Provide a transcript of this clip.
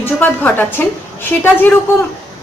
বীর্যপাত ঘটাচ্ছেন, সেটা যেরকম।